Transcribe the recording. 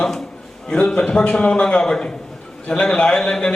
ఈరోజు ప్రతిపక్షంలో ఉన్నాం కాబట్టి జనరల్గా లాయర్లు అంటేనే.